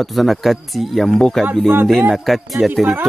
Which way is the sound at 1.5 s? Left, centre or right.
Right.